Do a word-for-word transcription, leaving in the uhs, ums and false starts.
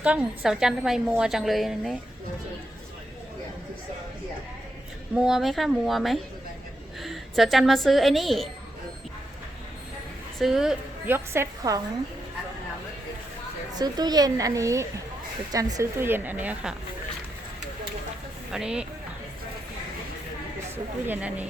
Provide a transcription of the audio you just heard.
กล้องสาวจันทำไมมัวจังเลยอันนี้ มัวไหมคะมัวไหม สาวจันมาซื้อไอ้นี่ ซื้อยกเซตของ ซื้อตู้เย็นอันนี้สาวจันซื้อตู้เย็นอันนี้ค่ะ อันนี้ ซื้อตู้เย็นอันนี้